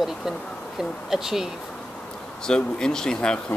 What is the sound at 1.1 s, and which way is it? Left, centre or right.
Speech, centre.